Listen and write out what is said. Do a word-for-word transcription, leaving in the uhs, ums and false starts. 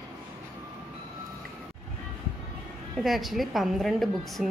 ഇത് ആക്ച്വലി പന്ത്രണ്ട് ബുക്സിന്റെ.